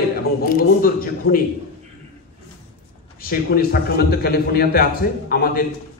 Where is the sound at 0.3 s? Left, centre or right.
Left.